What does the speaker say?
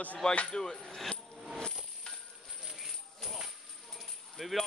This is why you do it. Move it.